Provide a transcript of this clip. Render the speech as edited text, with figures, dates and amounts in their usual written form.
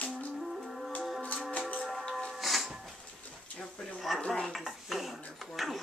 Everybody walk around with this thing on their forehead.